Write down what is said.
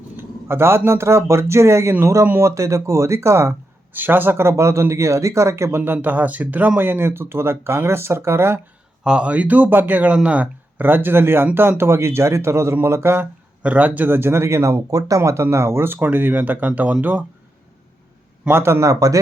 ಅದಾದ ನಂತರ ಭರ್ಜರಿಯಾಗಿ 135ಕ್ಕೂ ಅಧಿಕ ಶಾಸಕರ ಬಲದೊಂದಿಗೆ ಅಧಿಕಾರಕ್ಕೆ ಬಂದಂತಹ ಸಿದ್ದರಾಮಯ್ಯ ನೇತೃತ್ವದ ಕಾಂಗ್ರೆಸ್ ಸರ್ಕಾರ ಆ ಐದು ಭಾಗ್ಯಗಳನ್ನು ರಾಜ್ಯದಲ್ಲಿ ಹಂತ ಹಂತವಾಗಿ ಜಾರಿ ತರೋದ್ರ ಮೂಲಕ ರಾಜ್ಯದ ಜನರಿಗೆ ನಾವು ಕೊಟ್ಟ ಮಾತನ್ನು ಉಳಿಸ್ಕೊಂಡಿದ್ದೀವಿ ಅಂತಕ್ಕಂಥ ಒಂದು ಮಾತನ್ನು ಪದೇ.